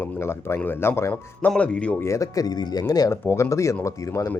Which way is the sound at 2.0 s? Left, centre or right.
Left.